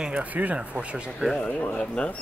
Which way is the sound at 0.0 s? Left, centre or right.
Right.